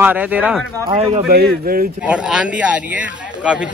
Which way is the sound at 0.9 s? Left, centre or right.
Centre.